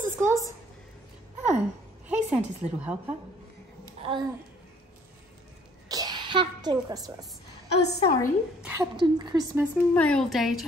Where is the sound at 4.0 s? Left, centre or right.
Centre.